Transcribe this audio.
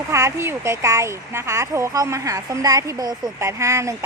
ลูกค้าที่อยู่ไกลๆนะคะ โทรเข้ามาหาส้มได้ที่เบอร์ 085 1